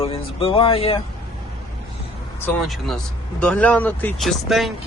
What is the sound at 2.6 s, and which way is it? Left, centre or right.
Speech, centre.